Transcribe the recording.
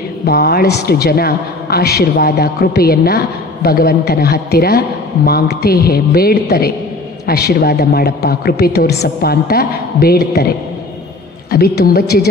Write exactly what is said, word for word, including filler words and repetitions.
ಭಾಳಷ್ಟು ಜನ ಆಶೀರ್ವಾದ ಕೃಪೆಯನ್ನು ಭಗವಂತನ ಹತ್ತಿರ ಮಾಂಗ್ತೇ ಹೇ, ಬೇಡ್ತಾರೆ. ಆಶೀರ್ವಾದ ಮಾಡಪ್ಪ, ಕೃಪೆ ತೋರಿಸಪ್ಪ ಅಂತ ಬೇಡ್ತಾರೆ. ಅಭಿ ತುಂಬ.